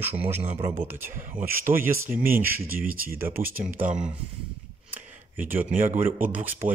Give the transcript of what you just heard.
Можно обработать. Вот что если меньше 9, допустим, там идет, ну я говорю от 2,5.